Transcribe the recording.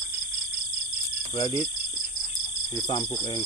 Radish มีฟาร์มปลูกเอง